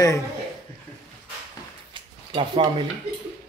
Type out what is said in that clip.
La family.